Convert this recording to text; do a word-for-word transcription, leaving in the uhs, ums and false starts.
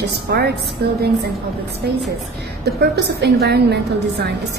As parks, buildings, and public spaces. The purpose of environmental design is